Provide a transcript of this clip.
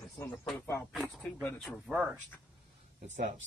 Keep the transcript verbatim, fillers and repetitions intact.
It's on the profile piece too, but it's reversed. It's up.